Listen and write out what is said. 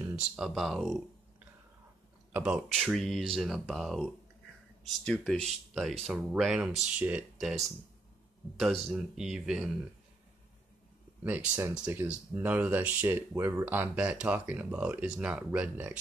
About trees and about stupid, like some random shit that doesn't even make sense, because none of that shit, whatever I'm bad talking about, is not rednecks.